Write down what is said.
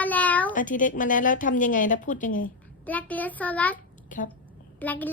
แล้ว อาทีเล็กมาแล้วแล้วทำยังไงแล้วพูดยังไง แบล็กเลโซลัส ครับ แบล็ก